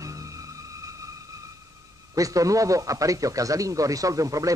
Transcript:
Questo nuovo apparecchio casalingo risolve un problema.